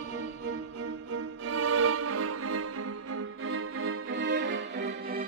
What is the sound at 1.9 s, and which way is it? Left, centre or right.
Music, right.